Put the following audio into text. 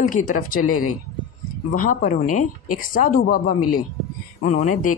की तरफ चले गए। वहां पर उन्हें एक साधु बाबा मिले। उन्होंने।